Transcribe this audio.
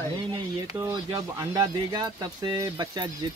नहीं नहीं, ये तो जब अंडा देगा तब से बच्चा।